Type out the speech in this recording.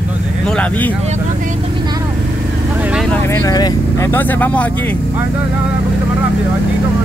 No la vi. Yo creo que ya terminaron. No se ve, no se ve, no se ve. Entonces vamos aquí. Ah, entonces vamos a dar un poquito más rápido. Aquí como.